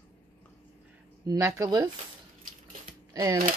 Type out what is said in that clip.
Necklace. And